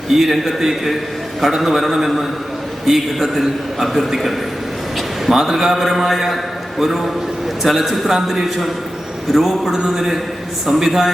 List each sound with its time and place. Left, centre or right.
0.1 s a man's voice: centre
9.7 s a man's voice: centre